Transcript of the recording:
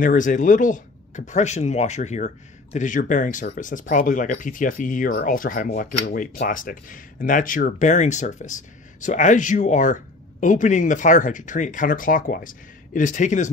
There is a little compression washer here that is your bearing surface. That's probably like a PTFE or ultra high molecular weight plastic. And that's your bearing surface. So as you are opening the fire hydrant, turning it counterclockwise, it is taking this